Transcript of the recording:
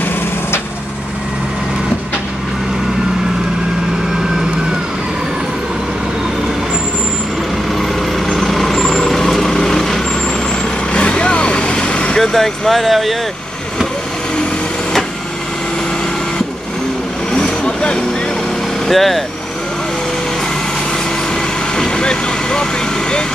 Good, thanks, mate. How are you? Yeah.